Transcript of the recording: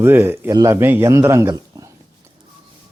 எல்லாமே எந்திரங்கள்.